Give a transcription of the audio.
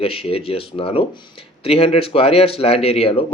Share చేస్తున్నాను. 300 square yards land ఏరియాలో.